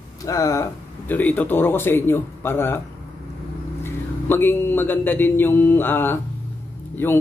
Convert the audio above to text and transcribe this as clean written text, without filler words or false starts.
Ituturo ko sa inyo para maging maganda din yung